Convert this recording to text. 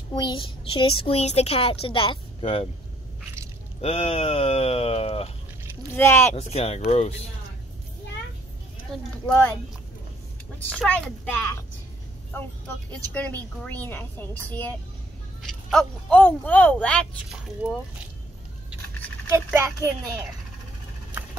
Squeeze. Should I squeeze the cat to death? Go ahead. That's kind of gross. Yeah. Like blood. Let's try the bat. Oh, look, it's going to be green, I think. See it? Oh, whoa, that's cool. Get back in there.